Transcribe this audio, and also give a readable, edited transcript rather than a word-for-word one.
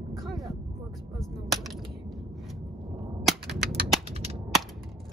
Kinda works, but not working.